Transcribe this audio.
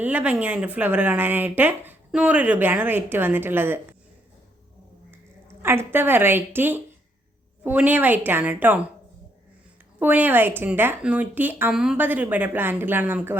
നല്ല ഭംഗിയാണ് അതിന്റെ ഫ്ലവർ കാണാനായിട്ട്. 100 രൂപയാണ് റേറ്റ് വന്നിട്ടുള്ളത്. അടുത്ത വെറൈറ്റി പൂനെ വൈറ്റ് ആണ് കേട്ടോ. പൂനെ വൈറ്റിന്റെ 150 രൂപയുടെ പ്ലാന്റുകളാണ് നമുക്ക്.